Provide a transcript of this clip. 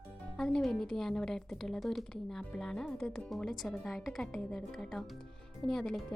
അതിന് വേണ്ടിയിട്ട് ഞാനിവിടെ എടുത്തിട്ടുള്ളത് ഒരു ഗ്രീൻ ആപ്പിളാണ്. അത് ഇതുപോലെ ചെറുതായിട്ട് കട്ട് ചെയ്തെടുക്കുക കേട്ടോ. ഇനി അതിലേക്ക്